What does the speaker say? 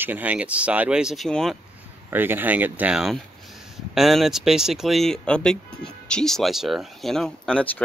You can hang it sideways if you want, or you can hang it down. And it's basically a big cheese slicer, you know, and it's great.